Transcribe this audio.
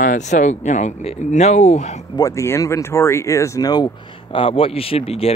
So, you know what the inventory is, know what you should be getting.